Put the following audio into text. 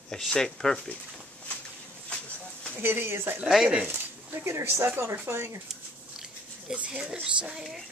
It's shaped perfect. It is. Like, look at her. Ain't it? Look at her suck on her finger. Is Heather still here?